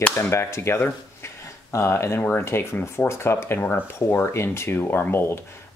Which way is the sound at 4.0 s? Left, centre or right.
Left.